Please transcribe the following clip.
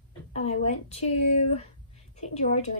And I went to St. George. I went